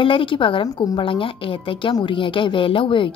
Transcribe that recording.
വെള്ളരിക്ക് പകരം കുമ്പളങ്ങ, ഏത്തയ്ക്ക, മുരിങ്ങയ്ക്ക ഇവയെല്ലാം ഉപയോഗിക്കാം.